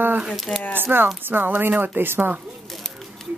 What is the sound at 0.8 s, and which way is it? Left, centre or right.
A woman's voice, right.